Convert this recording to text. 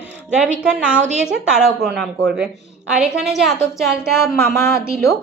যারা ভিক্ষা নাও দিয়েছে তারাও প্রণাম করবে। আর এখানে যে আতপ চালটা মামা দিল।